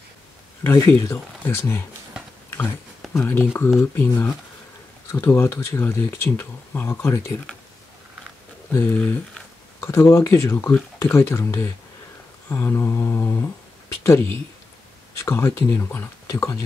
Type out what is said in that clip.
ライフィールドですね。はい。まあ、リンクピンが外側と内側できちんと分かれている。で、片側96って書いてあるんで、ぴったりしか入ってねえのかなっていう感じ。